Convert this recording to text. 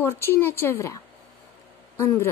Oricine ce vrea. În